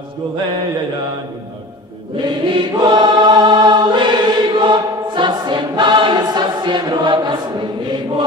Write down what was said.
Gulēja Jāņu nakti. Līgo, līgo, sasien kājas, sasien rokas, līgo.